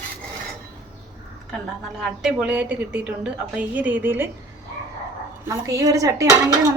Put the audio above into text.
കണ്ട, നല്ല അടിപൊളിയായിട്ട് കിട്ടിയിട്ടുണ്ട്. അപ്പോൾ ഈ രീതിയിൽ നമുക്ക് ഈ ഒരു ചട്ടിയാണെങ്കിൽ.